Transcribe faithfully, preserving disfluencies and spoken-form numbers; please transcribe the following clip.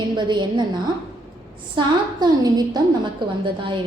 என்பது என்னன்னா, சாத்தான் நிமித்தம் நமக்கு வந்ததாய்.